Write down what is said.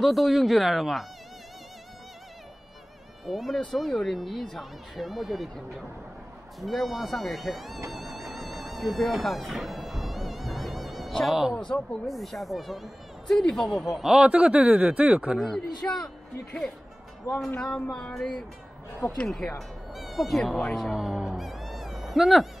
都运进来了嘛。我们的所有的米厂全部这里停掉，主要往上海开，就不要上去。下高速，不允许下高速，这个地方不跑。哦，这个对对对，这有可能。不允许下，你开，往他妈的北京开啊，福建往一下。哦，那。